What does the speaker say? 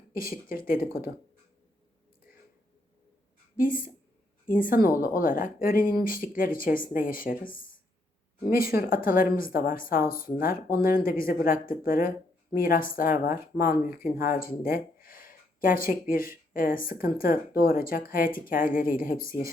Eşittir dedikodu. Biz insanoğlu olarak öğrenilmişlikler içerisinde yaşarız. Meşhur atalarımız da var sağ olsunlar. Onların da bize bıraktıkları miraslar var mal mülkün haricinde. Gerçek bir sıkıntı doğuracak hayat hikayeleriyle hepsi yaşanır.